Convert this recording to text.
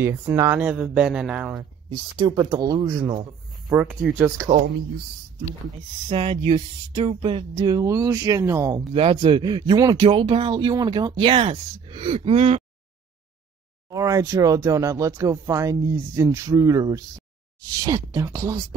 It's not even been an hour. You stupid delusional. Frick, you just call me, you stupid. I said you stupid delusional. That's it. You wanna go, pal? You wanna go? Yes! Alright, Churro Donut, let's go find these intruders. Shit, they're close.